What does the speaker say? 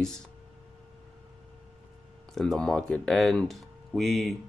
In the market, and we